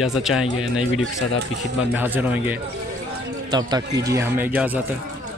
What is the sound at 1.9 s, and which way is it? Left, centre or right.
Speech, centre.